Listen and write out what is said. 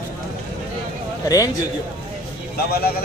Range? सब अलग।